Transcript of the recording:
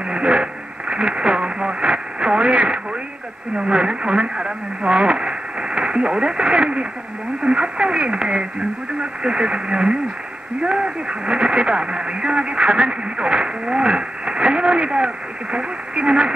네. 그렇죠. 뭐 저희 같은 경우에는 저는 자라면서 이 어렸을 때는 괜찮은데 한참 사춘기 이제 중고등학교 때 되면은 이상하게 가고 싶지가 않아요. 이상하게 가면 재미도 없고 할머니가 이렇게 보고 싶기는 하지만.